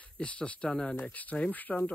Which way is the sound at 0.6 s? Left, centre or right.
Centre.